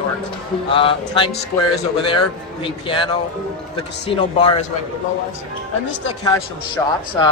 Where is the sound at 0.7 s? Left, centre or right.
Centre.